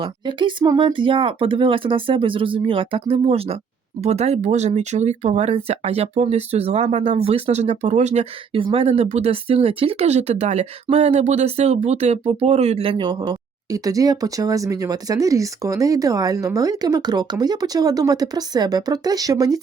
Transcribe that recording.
В якийсь момент я подивилася на себе і зрозуміла, так не можна. Бо дай Боже, мій чоловік повернеться, а я повністю зламана, виснажена, порожня, і в мене не буде сил не тільки жити далі, в мене не буде сил бути опорою для нього. І тоді я почала змінюватися не різко, не ідеально, маленькими кроками. Я почала думати про себе, про те, що мені